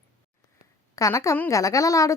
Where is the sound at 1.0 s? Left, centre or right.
Left.